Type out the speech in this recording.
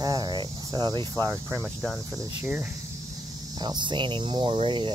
Alright, so these flowers are pretty much done for this year. I don't see any more ready.